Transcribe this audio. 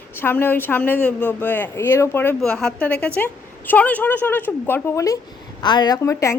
সামনে, ওই সামনে এর ওপরে হাতটা রেখেছে। সরো সরো সরো, গল্প বলি। আর এরকমের ট্যাঙ্ক।